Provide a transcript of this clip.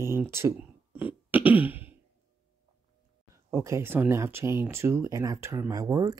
Chain 2. Okay, so now I've chained 2 and I've turned my work.